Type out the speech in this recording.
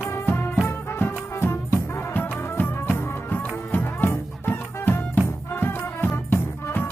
(no speech)